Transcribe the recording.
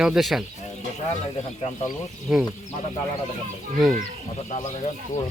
দেশাল। হ্যাঁ, দেশাল। এই দেখেন চামটা লুজ। মাথার ডালাটা দেখেন ভাই। মাথার ডালা দেখেন, চোর।